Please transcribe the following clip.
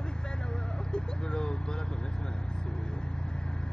Mi pelo, huevón. Pero toda la comida se me subió.